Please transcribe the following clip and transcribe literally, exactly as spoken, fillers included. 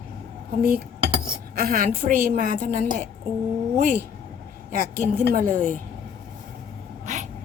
พอมี อาหารฟรีมาเท่านั้นแหละ อุ้ย อยากกินขึ้นมาเลย